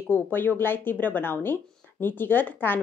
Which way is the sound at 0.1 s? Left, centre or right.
Left.